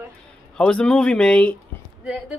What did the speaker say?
How was the movie, mate? The